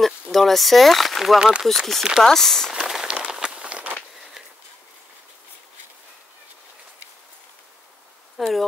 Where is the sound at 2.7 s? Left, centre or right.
Centre.